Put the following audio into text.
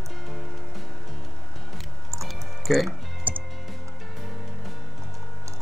Okay.